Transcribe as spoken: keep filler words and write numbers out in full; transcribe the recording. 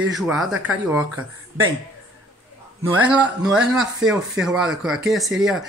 Feijoada carioca. Bem, não é la, não é la feijoada aqui, seria.